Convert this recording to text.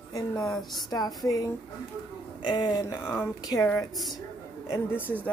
And stuffing and carrots. And this is the